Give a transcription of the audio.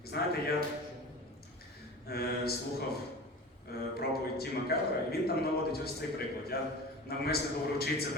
Знаєте, я слухав проповідь Тіма Келлера, і він там наводить ось цей приклад. Я навмисно говорю, чий це.